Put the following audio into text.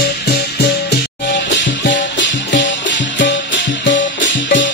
(no speech)